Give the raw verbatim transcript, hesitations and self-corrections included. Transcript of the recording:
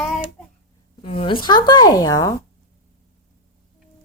음, 사과예요.